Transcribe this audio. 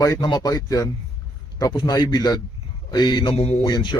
Mapait na mapait yan. Tapos naibilad, ay namumuo yan siya.